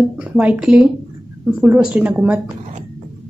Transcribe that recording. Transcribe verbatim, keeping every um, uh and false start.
White clay, full roasted Nakumatt.